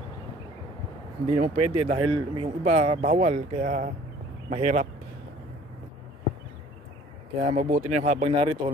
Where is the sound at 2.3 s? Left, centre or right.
Right.